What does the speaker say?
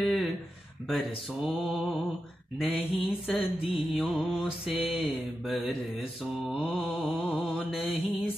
बरसों नहीं सदियों से, बरसों नहीं।